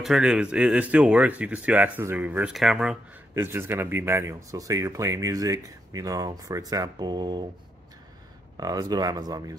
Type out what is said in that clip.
Alternative is it still works. You can still access the reverse camera. It's just going to be manual. So say you're playing music, you know, for example, let's go to Amazon Music.